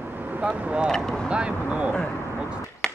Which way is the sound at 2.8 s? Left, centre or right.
Centre.